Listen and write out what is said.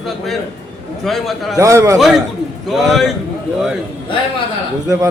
থাকবেন। জয় মা তারা। জয় মা তারা। জয় গুরু, জয় গুরু, জয় গুরু। বুঝতে পারলেন।